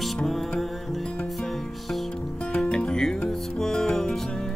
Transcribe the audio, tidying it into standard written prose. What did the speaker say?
Smiling face, and youth was.